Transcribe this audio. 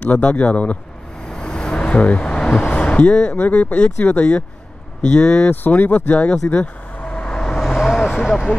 लद्दाख जा रहा हूँ ना। ये मेरे को एक चीज़ बताइए, ये सोनीपत जाएगा सीधे? सीधा पुल।